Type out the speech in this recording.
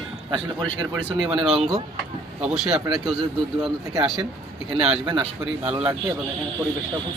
আসলে পরিষ্কার পরিচ্ছন্ন মানে অঙ্গ। অবশ্যই আপনারা কেউ যদি দূর দূরান্ত থেকে আসেন, এখানে আসবেন, আশা করি ভালো লাগবে এবং এখানে পরিবেশটা খুব।